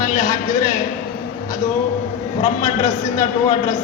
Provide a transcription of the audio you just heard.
ಅಲ್ಲಿ ಹಾಕಿದರೆ ಅದು ಫ್ರಮ್ ಅಡ್ರೆಸ್ಸಿಂದ ಟು ಅಡ್ರೆಸ್.